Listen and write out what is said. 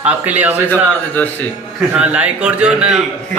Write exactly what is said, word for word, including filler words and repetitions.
आपके लिए हमेशा जोशी। हाँ, लाइक और जो ना।